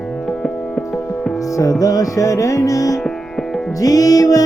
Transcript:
ಸದಾ ಶರಣ ಜೀವ.